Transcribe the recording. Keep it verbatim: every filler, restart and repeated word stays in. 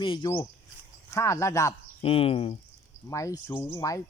มีอยู่ ห้าระดับ อืม ไม้สูงไม้